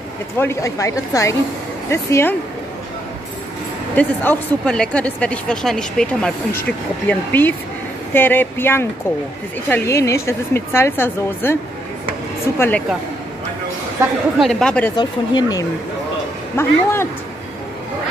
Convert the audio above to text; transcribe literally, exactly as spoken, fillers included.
Jetzt wollte ich euch weiter zeigen. Das hier, das ist auch super lecker. Das werde ich wahrscheinlich später mal ein Stück probieren. Beef Tere Bianco. Das ist italienisch, das ist mit Salsa-Soße. Super lecker. Sag, ich ruf mal den Baba, der soll von hier nehmen. Mahmoud.